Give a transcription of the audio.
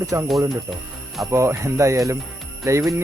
ചങ്കോളുണ്ട് കേട്ടോ. അപ്പോൾ എന്തായാലും ലൈവ്.